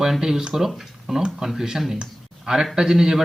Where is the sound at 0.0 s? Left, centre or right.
Centre.